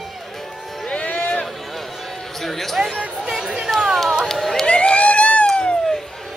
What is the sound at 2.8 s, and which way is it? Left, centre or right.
Speech, right.